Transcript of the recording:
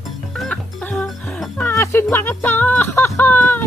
Asin banget coy.